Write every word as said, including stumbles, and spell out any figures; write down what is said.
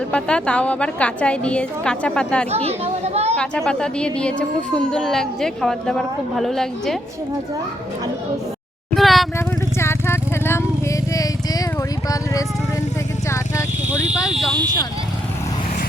পাতা, তাও আবার কাঁচাই দিয়ে, কাঁচা পাতা আর কি, কাঁচা পাতা দিয়ে দিয়েছে। খুব সুন্দর লাগছে, খাবার দাবার খুব ভালো লাগছে। ভাজা, আলু পোস্ত। বন্ধুরা, আমরা এখন একটু চা টা খেলাম, খেয়ে টেয়ে এই যে হরিপাল রেস্টুরেন্ট থেকে চা টা, হরিপাল জংশন।